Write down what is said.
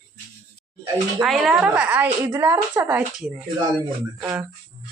അതിലേറെ ഇതിലേറെ ചതാറ്റീനെ. ഇതാദ്യം കൊണ്ടേ. ആ.